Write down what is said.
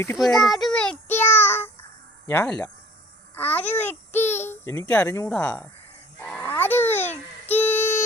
വീട്ടിൽ പോയാലോ? ഇതാര് വെട്ടിയാ? ഞാനല്ല. ആര് വെട്ടി? എനിക്ക് അറിഞ്ഞൂടാ. ആര് വെട്ടി?